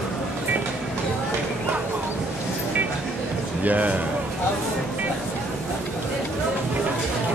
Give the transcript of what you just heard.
Yeah.